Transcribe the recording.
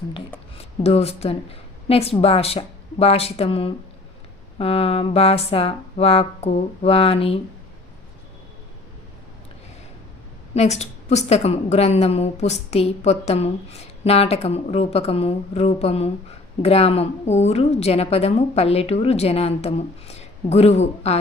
ఉంటాయి. దోస్తు అని. నెక్స్ట్ భాష, భాషితము, భాష, వాక్కు, వాణి. నెక్స్ట్ పుస్తకము, గ్రంథము, పుస్తి, పొత్తము. నాటకము, రూపకము, రూపము. గ్రామం, ఊరు, జనపదము, పల్లెటూరు, జనాంతము. గురువు.